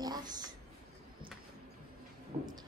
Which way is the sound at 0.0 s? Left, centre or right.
Centre.